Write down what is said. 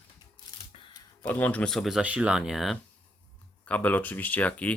Podłączmy sobie zasilanie. Kabel oczywiście jaki?